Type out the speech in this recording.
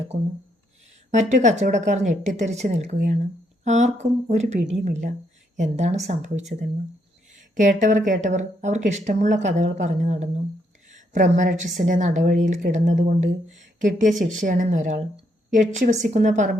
കിടക്കുന്നു. മറ്റു കച്ചവടക്കാർ ഞെട്ടിത്തെറിച്ച് നിൽക്കുകയാണ്. ആർക്കും ഒരു പിടിയുമില്ല എന്താണ് സംഭവിച്ചതെന്ന്. കേട്ടവർ കേട്ടവർ അവർക്കിഷ്ടമുള്ള കഥകൾ പറഞ്ഞു നടന്നു. ബ്രഹ്മരാക്ഷസന്റെ നടവഴിയിൽ കിടന്നതുകൊണ്ട് കിട്ടിയ ശിക്ഷയാണെന്നൊരാൾ, യക്ഷി വസിക്കുന്ന പറമ്പിൽ.